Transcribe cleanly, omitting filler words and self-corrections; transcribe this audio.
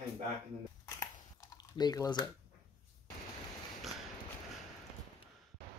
Back in the Legal, is it?